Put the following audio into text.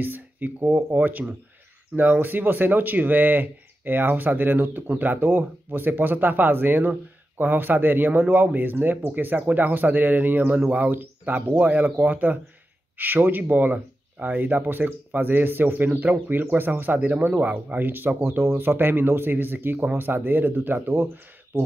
Ficou ótimo. Não, se você não tiver a roçadeira com trator, você possa estar fazendo com a roçadeirinha manual mesmo, né? Porque quando a roçadeirinha manual tá boa, ela corta show de bola. Aí dá para você fazer seu feno tranquilo com essa roçadeira manual. A gente só cortou, só terminou o serviço aqui com a roçadeira do trator.